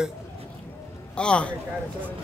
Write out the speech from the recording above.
Ah.